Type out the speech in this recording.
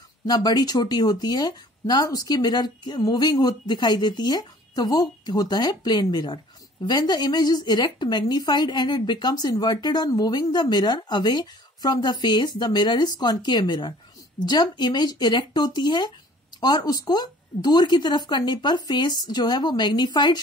ना बड़ी छोटी होती है, ना उसकी मिरर मूविंग दिखाई देती है, तो वो होता है plane mirror. When the image is erect, magnified and it becomes inverted on moving the mirror away from the face, the mirror is concave mirror. जब इमेज इरेक्ट होती है और उसको दूर की तरफ करने पर फेस जो है वो मैग्नीफाइड।